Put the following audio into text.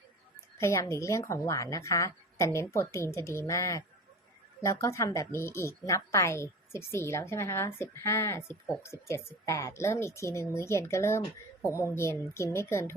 พยายามหลีกเลี่ยงของหวานนะคะ แต่เน้นโปรตีนจะดีมาก แล้วก็ทำแบบนี้อีกนับไป 14 แล้วใช่ไหมคะ 15 16 17 18 เริ่มอีกทีหนึ่งมื้อเย็นก็เริ่ม 6 โมงเย็นกินไม่เกิน